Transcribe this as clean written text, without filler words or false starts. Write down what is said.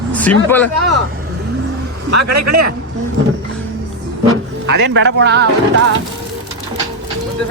Simple. ಕಡೆ ಕಡೆ ಅದೇನ್ ಬೇಡ ಪೋಣ.